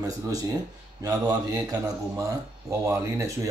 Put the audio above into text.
မယ်ဆိုလို့ရှိရင်များသောအားဖြင့်ခန္ဓာကိုယ်မှာဝါဝါလေးနဲ့ရွှေ